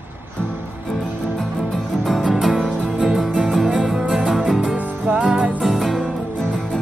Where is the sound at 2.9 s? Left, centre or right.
Right.